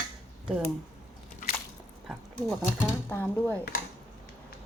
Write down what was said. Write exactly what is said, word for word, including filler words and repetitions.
เติม ผักลวกนะคะ ตามด้วย